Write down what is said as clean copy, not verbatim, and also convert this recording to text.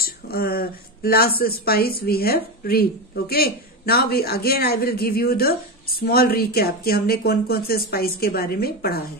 Last spice we have read. Okay, now we again I will give you the small recap कि हमने कौन कौन से spice के बारे में पढ़ा है।